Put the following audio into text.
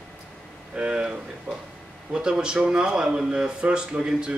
What I will show now, I will first log into